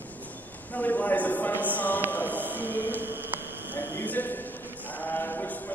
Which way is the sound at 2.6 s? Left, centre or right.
Right.